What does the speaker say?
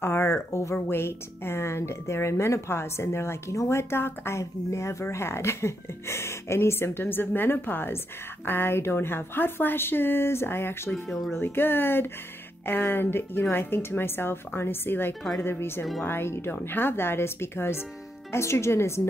are overweight and they're in menopause and they're like, you know what, doc, I've never had any symptoms of menopause. I don't have hot flashes. I actually feel really good. And, you know, I think to myself, honestly, like part of the reason why you don't have that is because estrogen is